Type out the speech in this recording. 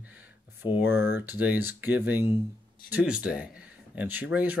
for today's Giving Tuesday. And she raised